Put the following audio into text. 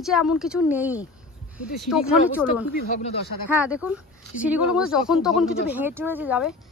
যে এমন কিছু নেই, তখনই চলুন। খুবই ভগ্ন দশা। হ্যাঁ দেখুন সিঁড়িগুলোর মধ্যে যখন তখন কিছু ভেঙে চলে যাবে।